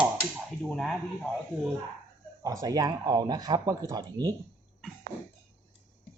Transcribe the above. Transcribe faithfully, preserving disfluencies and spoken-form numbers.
พี่ถอดให้ดูนะวิธีถอดก็คือ ถอดสายยางออกนะครับ ก็คือถอดอย่างนี้